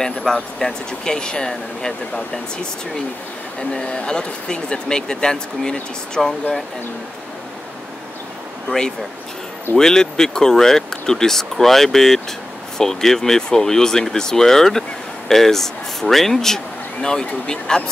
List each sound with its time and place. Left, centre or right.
0.0 s speech: centre
3.7 s speech: centre
8.6 s speech: centre